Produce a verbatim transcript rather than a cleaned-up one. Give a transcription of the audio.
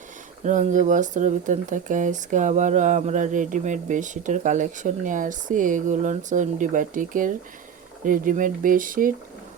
রঞ্জু বস্ত্র বিতান থেকে আজকে আবারও আমরা রেডিমেড বেডশিটের কালেকশন নিয়ে আসছি। এগুলো চন্ডী বাটিকের রেডিমেড বেডশিট।